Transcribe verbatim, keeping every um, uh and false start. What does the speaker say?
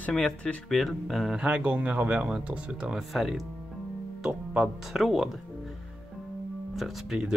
Symmetrisk bild, men den här gången har vi använt oss av en färgdoppad tråd för att sprida.